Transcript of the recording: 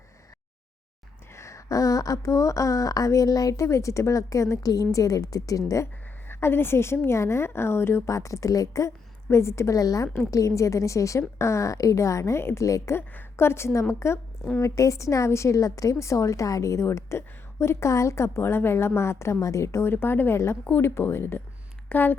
അപ്പോൾ അവിയലിനായിട്ട് വെജിറ്റബിളൊക്കെ ഒന്ന് ക്ലീൻ ചെയ്തെടുത്തിട്ടുണ്ട്. അതിനുശേഷം ഞാൻ ഒരു പാത്രത്തിലേക്ക് വെജിറ്റബിളെല്ലാം ക്ലീൻ ചെയ്തതിന് ശേഷം ഇടുകയാണ്. ഇതിലേക്ക് കുറച്ച് നമുക്ക് ടേസ്റ്റിന് ആവശ്യമുള്ള അത്രയും സോൾട്ട് ആഡ് ചെയ്ത് കൊടുത്ത് ഒരു കാൽ കപ്പോളം വെള്ളം മാത്രം മതി കേട്ടോ. ഒരുപാട് വെള്ളം കൂടിപ്പോകരുത്. കാൽ